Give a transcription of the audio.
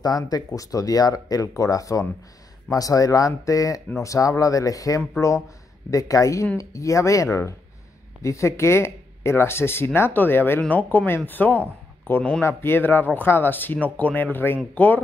Custodiar el corazón. Más adelante nos habla del ejemplo de Caín y Abel. Dice que el asesinato de Abel no comenzó con una piedra arrojada, sino con el rencor.